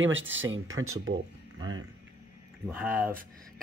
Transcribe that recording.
Pretty much the same principle, right? You have